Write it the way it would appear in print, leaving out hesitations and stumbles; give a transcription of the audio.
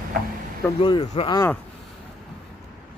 Kom door je aan.